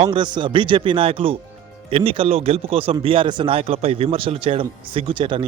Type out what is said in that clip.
Congress BJP నాయకులు ఎన్నికల్లో గెలుపు కోసం బీఆర్ఎస్ నాయకులపై విమర్శలు చేయడం సిగ్గుచేటని.